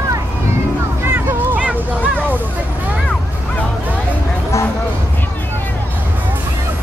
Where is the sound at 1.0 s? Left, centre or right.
Right.